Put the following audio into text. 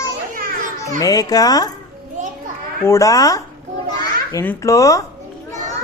మేక కూడా ఇంట్లో.